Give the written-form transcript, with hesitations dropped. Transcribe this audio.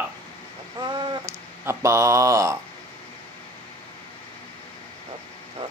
阿爸。